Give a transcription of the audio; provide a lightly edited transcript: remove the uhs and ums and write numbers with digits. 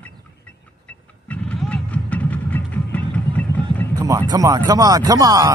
Come on, come on, come on, come on.